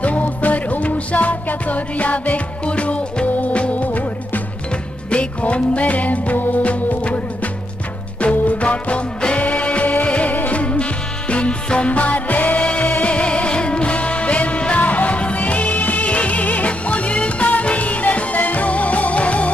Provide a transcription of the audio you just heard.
Då förorsakat sörja veckor och år. Det kommer en vår, och bakom den finns sommaren. Vänta och se och njut av livet ändå.